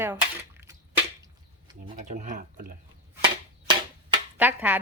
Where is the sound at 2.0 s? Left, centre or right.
Right.